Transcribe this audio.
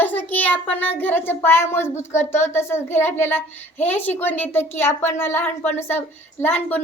जसं की आपण घराचा पाया मजबूत करतो, तसंच घर आपल्याला हे शिकवण देतं की आपण लहानपण.